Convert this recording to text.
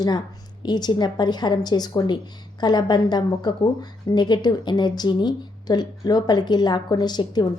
ఈ చిన్న పరిహారం చేసుకోండి. కలబంద మొక్కకు నెగటివ్ ఎనర్జీని లోపలికి లాక్కునే శక్తి ఉంటుంది.